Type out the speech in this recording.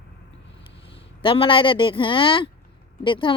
ทำอะไรเด็กฮะ เด็กทำ